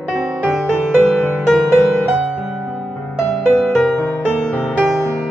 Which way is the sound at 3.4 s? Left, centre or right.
Centre.